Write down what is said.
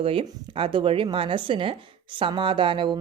അതുവഴി മനസ്സിന് സമാധാനവും.